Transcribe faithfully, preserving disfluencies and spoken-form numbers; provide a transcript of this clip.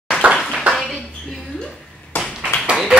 David Pugh. David.